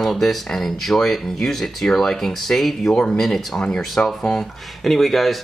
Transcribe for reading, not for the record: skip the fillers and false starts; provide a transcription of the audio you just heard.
Download this and enjoy it and use it to your liking. Save your minutes on your cell phone. Anyway, guys,